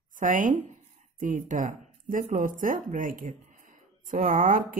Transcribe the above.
Sin theta. The close the bracket. So arc.